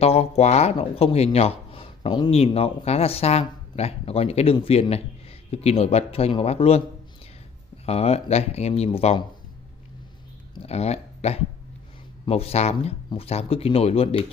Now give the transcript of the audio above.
To quá, nó cũng không hề nhỏ, nó cũng nhìn nó cũng khá là sang. Đây, nó có những cái đường viền này cực kỳ nổi bật cho anh và bác luôn. Đấy, đây anh em nhìn một vòng. Đấy, đây màu xám nhé, màu xám cực kỳ nổi luôn, để.